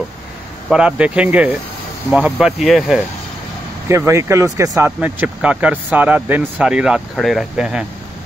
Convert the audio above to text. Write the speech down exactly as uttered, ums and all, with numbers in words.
पर आप देखेंगे मोहब्बत ये है कि व्हीकल उसके साथ में चिपका कर सारा दिन सारी रात खड़े रहते हैं।